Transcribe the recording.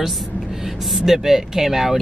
Snippet came out.